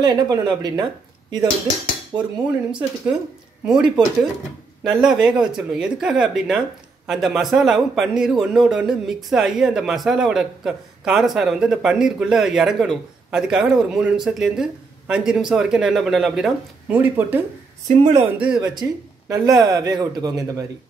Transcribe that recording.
என்ன பண்ணணும் அப்படின்னா இதை வந்து ஒரு 3 நிமிஷத்துக்கு மூடி போட்டு நல்லா வேக வச்சிடணும். எதுக்காக அப்படின்னா அந்த மசாலாவும் பன்னீரும் ஒன்றோட ஒன்று மிக்ஸ் ஆகி அந்த மசாலாவோட காரசாரம் வந்து அந்த பன்னீருக்குள்ளே இறங்கணும். அதுக்காக நான் ஒரு 3 நிமிஷத்துலேருந்து 5 நிமிஷம் வரைக்கும் நான் என்ன பண்ணலாம் அப்படின்னா மூடி போட்டு சிம்மில் வந்து வச்சு நல்லா வேக விட்டுக்கோங்க இந்த மாதிரி.